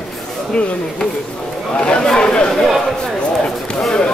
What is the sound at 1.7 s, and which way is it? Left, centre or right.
Chatter, left.